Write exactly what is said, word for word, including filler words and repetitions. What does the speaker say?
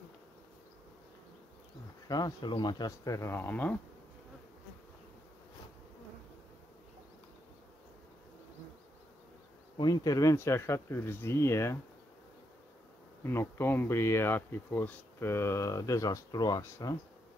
Așa, să luăm această ramă. O intervenție așa târzie, în octombrie, ar fi fost uh, dezastruoasă.